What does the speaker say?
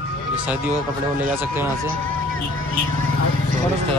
जो सर्दियों के कपड़े वो ले जा सकते हो यहाँ से। तो इस तरह।